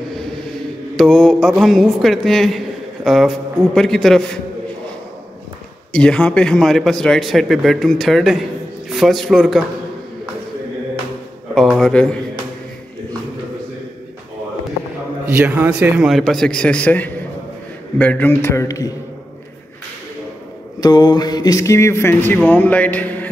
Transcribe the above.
तो अब हम मूव करते हैं ऊपर की तरफ। यहाँ पे हमारे पास राइट साइड पे बेडरूम थर्ड है फर्स्ट फ्लोर का, और यहाँ से हमारे पास एक्सेस है बेडरूम थर्ड की। तो इसकी भी fancy warm light.